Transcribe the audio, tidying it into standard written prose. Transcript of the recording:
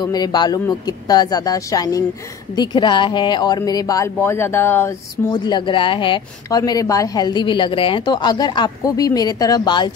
मेरे बालों में कितना ज़्यादा शाइनिंग दिख रहा है और मेरे बाल बहुत ज़्यादा स्मूथ लग रहा है और मेरे बाल हेल्दी भी लग रहे हैं। तो अगर आपको भी मेरे तरह बाल